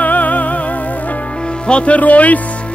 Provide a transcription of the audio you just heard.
האט ער אויס.